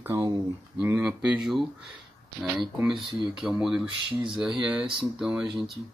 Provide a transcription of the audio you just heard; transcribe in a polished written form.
O emblema Peugeot, né? E como esse aqui é o modelo XRS, então a gente